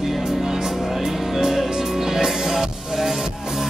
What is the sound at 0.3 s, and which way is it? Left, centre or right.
Music, centre.